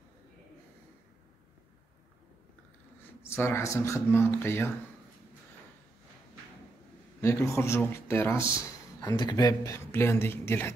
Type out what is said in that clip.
صراحة خدمة نقية. هناك نخرجوا للتراس، عندك باب blindé ديال.